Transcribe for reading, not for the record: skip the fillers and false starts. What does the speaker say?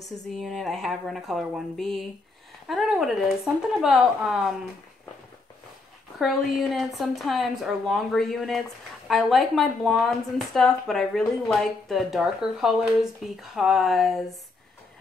This is the unit I have her in a color 1B. I don't know what it is. Something about curly units sometimes or longer units. I like my blondes and stuff, but I really like the darker colors because